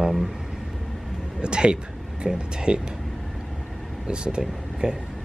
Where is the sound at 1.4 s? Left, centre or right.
Right.